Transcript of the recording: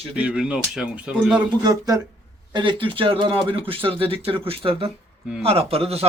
Birbirine okşayan kuşlar oluyor. Bunları bu gökler elektrikçi Erdoğan abinin kuşları dedikleri kuşlardan. Arapları da.